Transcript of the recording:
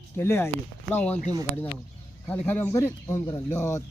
કે લે આવ્યો, લાવો આનથી હું કાઢી નાખું. ખાલી ખાલી આમ કરી આમ કરો, લો.